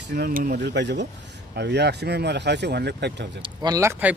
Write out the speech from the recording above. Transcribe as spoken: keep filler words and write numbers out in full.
ছিক্সটিনৰ মোৰ মডেল পাই যাব আৰু ইয়াৰ আস্কিং মই ৰখা হৈছে one lakh five thousand. One lakh five.